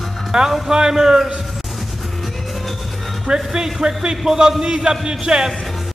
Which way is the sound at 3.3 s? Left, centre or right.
Right.